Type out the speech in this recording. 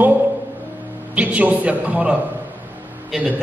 Don't get yourself caught up in the